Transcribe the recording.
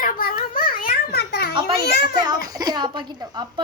அப்பா கிட்ட, சரி, அப்பா கிட்ட, அப்பா.